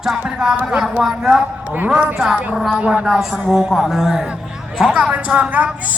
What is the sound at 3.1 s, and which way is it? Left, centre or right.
A man's voice, centre.